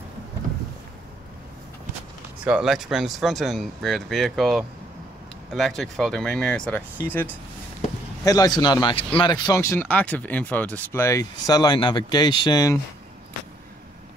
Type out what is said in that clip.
It's got electric windows front and rear of the vehicle, electric folding wing mirrors that are heated, headlights with an automatic function, active info display, satellite navigation.